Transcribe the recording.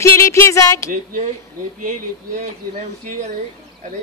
Pieds, les pieds, Zach. Les pieds, les pieds, les pieds, les mains aussi, allez, allez.